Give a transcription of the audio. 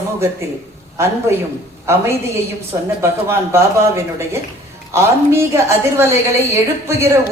சமூகத்தில் அன்பையும் அமைதியையும் சொன்ன பகவான் பாபாவினுடைய ஆன்மீக அதிர்வலைகளை எழுப்புகிற.